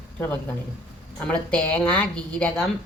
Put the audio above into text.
നോക്കി കാണിക്കും. നമ്മൾ തേങ്ങ, ജീരകം,